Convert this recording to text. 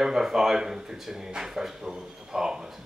We have a vibrant continuing professional department.